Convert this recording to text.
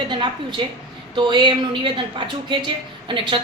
નિવેદન આપ્યું છે, તો એ એમનું નિવેદન પાછું ખેંચે અને.